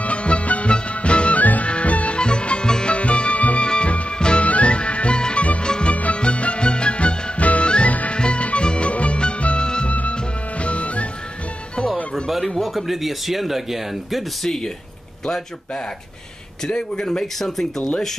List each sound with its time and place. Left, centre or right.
0.0 s music: left
1.4 s music: left
7.9 s music: left
8.2 s music: left
12.5 s speech: centre
14.4 s speech: centre